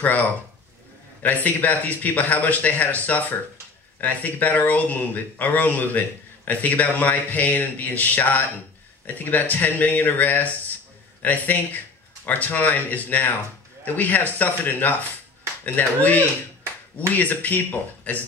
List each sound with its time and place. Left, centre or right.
1.2 s speech: left